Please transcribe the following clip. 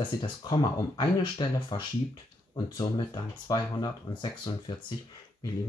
Dass sie das Komma um eine Stelle verschiebt und somit dann 246 mm.